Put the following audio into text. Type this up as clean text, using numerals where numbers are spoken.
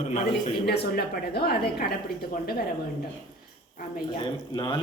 அதில் என்ன சொல்லப்படுதோ அதை கடைப்பிடித்து கொண்டு வர வேண்டும். ஆமையா.